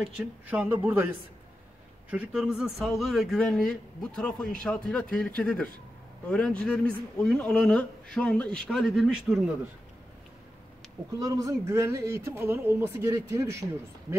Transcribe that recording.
İçin şu anda buradayız. Çocuklarımızın sağlığı ve güvenliği bu trafo inşaatıyla tehlikededir. Öğrencilerimizin oyun alanı şu anda işgal edilmiş durumdadır. Okullarımızın güvenli eğitim alanı olması gerektiğini düşünüyoruz.